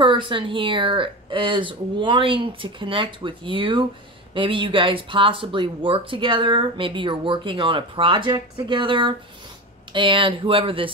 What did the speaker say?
Person here is wanting to connect with you. Maybe you guys possibly work together. Maybe you're working on a project together. And whoever this